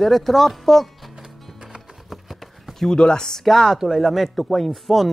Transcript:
Troppo. Chiudo la scatola e la metto qua in fondo.